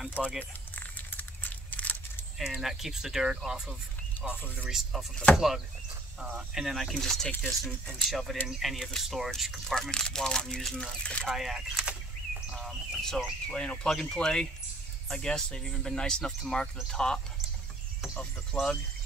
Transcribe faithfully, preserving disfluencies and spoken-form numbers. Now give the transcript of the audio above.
Unplug it, and that keeps the dirt off of off of the off of the plug. Uh, and then I can just take this and, and shove it in any of the storage compartments while I'm using the, the kayak. Um, so, you know, plug and play. I guess they've even been nice enough to mark the top of the plug.